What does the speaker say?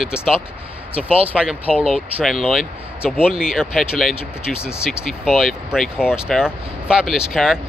The stock. It's a Volkswagen Polo Trendline. It's a 1 litre petrol engine producing 65 brake horsepower. Fabulous car.